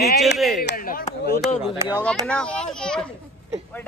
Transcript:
नीचे से तू तो घुस गया होगा अपना।